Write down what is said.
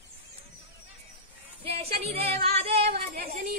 Jaya Shani Deva Deva Jaya Shani.